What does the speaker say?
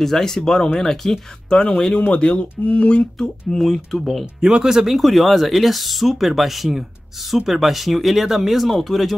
Esse Bottleman aqui tornam ele um modelo muito, muito bom. E uma coisa bem curiosa, ele é super baixinho, super baixinho, ele é da mesma altura de um